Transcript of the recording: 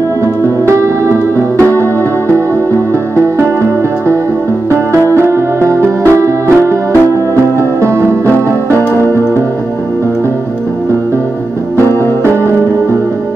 (no speech)